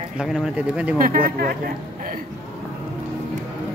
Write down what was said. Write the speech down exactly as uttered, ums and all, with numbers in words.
Laki naman ng teddy bear, hindi mo buhat-buhat yan.